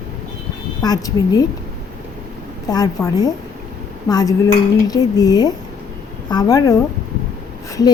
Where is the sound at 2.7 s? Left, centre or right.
Centre.